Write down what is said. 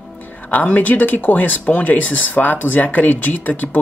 À medida que corresponde a esses fatos e acredita que